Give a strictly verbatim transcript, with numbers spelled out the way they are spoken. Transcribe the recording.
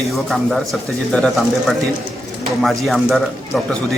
युवक आमदार सत्यजित दादा तांबे पाटील व माजी आमदार डॉक्टर सुधीर.